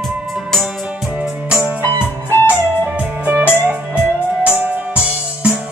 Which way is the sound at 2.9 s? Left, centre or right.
Right.